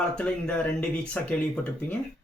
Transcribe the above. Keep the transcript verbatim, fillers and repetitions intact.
காலத்தில் இந்த ரெண்டு வீக்ஸாக கேள்விப்பட்டிருப்பீங்க.